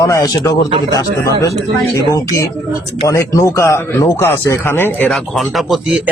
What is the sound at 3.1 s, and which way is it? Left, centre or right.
Speech, left.